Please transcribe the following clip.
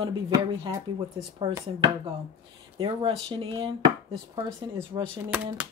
Going to be very happy with this person, Virgo. They're rushing in. This person is rushing in.